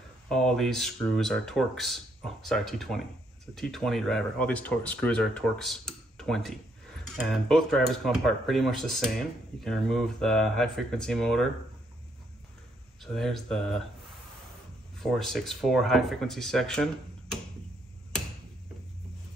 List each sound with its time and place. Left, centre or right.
0.3 s speech: centre
13.0 s speech: centre
15.0 s speech: centre